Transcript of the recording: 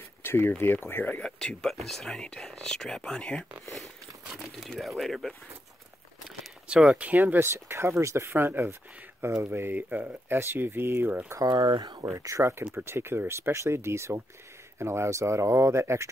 to your vehicle. Here, I got two buttons that I need to strap on here. I need to do that later, but so a canvas covers the front of a SUV or a car or a truck in particular, especially a diesel, and allows all that extra